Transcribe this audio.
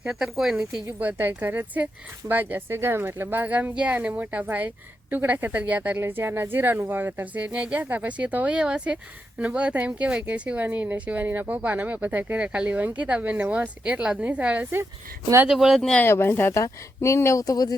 ખેતર કોઈ નથી ગયું, બધા ઘરે જ છે. બા જશે ગામ, એટલે બા ગામ ગયા અને મોટા ભાઈ ટુકડા ખેતર ગયા હતા, એટલે જ્યાંના જીરાનું વાવેતર છે ત્યાં ગયા હતા. પછી તો એવા છે અને બધા એમ કહેવાય કે શિવાની ને શિવાનીના પપ્પા ને અમે બધા ઘરે ખાલી અંકિતાબેન ને વંશ એટલા જ નિશાળે છે. અને આજે બળદને અહીંયા બાંધ્યા હતા. નીંદ ને એવું તો બધું.